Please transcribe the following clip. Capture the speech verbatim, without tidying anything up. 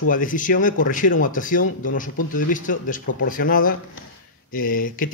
Súa decisión e corrixir unha actuación, do noso punto de vista, desproporcionada eh, que.